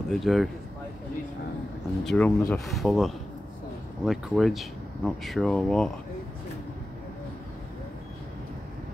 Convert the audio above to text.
They do. And drums are full of liquids, not sure what.